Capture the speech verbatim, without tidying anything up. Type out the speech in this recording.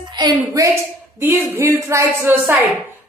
In which these Bhil tribes reside.